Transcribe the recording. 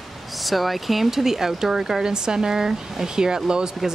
So I came to the outdoor garden center here at Lowe's because